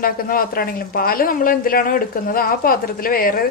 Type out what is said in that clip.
ഉണ്ടാക്കുന്ന പാത്രമാണെങ്കിലും പാല് നമ്മൾ എന്തിലാണോ എടുക്കുന്നത് ആ പാത്രത്തിൽ വേറെ.